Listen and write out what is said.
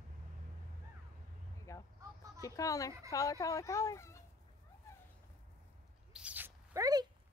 There you go. Keep calling her. Call her, call her, call her. Birdie.